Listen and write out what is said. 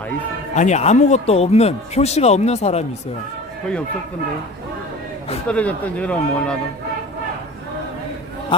아니, 아무것도 없는 표시가 없는 사람이 있어요. 거의 없을 건데. 떨어졌던지 그러면 몰라도.